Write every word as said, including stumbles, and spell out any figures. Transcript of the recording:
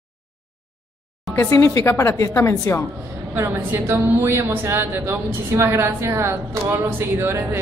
¿Qué significa para ti esta mención? Bueno, me siento muy emocionada, ante todo, muchísimas gracias a todos los seguidores de